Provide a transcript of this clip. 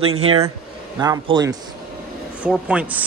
Here. Now I'm pulling 4.6.